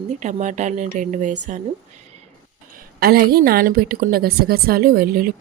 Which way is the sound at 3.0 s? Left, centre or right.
Right.